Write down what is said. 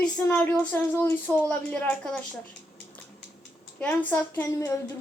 Birisini arıyorsanız o ISO olabilir arkadaşlar. Yarım saat kendimi öldürmüşüm.